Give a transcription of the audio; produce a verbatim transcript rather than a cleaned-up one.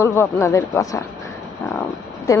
বলবো আপনাদের কথা। দেন।